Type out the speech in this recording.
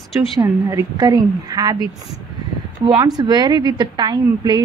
Substitution, recurring habits. Wants vary with time, place.